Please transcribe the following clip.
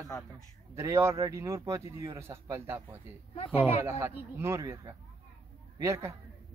ختم شو. درې already نور پاتې دي، یو رسه خپل دا پاتې دی. نور ویرکه ویرکه.